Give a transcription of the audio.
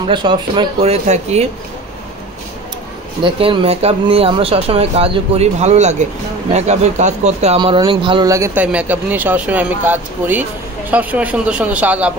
আমরা সবসময় করে থাকি। দেখেন মেকআপ নিয়ে আমরা সবসময় কাজও করি, ভালো লাগে মেকআপের কাজ করতে, আমার অনেক ভালো লাগে। তাই মেকআপ নিয়ে সবসময় আমি কাজ করি, সবসময় সুন্দর সুন্দর সাজ।